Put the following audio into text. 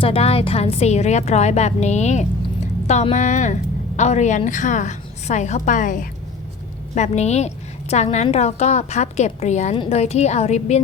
จะได้ฐาน4เรียบร้อยแบบนี้ ต่อมาเอาเหรียญค่ะ ใส่เข้าไป แบบนี้ จากนั้นเราก็พับเก็บเหรียญโดยที่เอาริบบิ้น